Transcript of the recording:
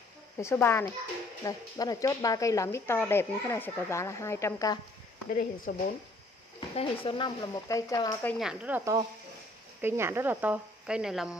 Hình số 3 này. Đây, bác nào chốt ba cây lá mít to đẹp như thế này sẽ có giá là 200k. Đây là hình số 4. Đây hình số 5 là một cây nhạn rất là to. Cây nhạn rất là to. Cây này là.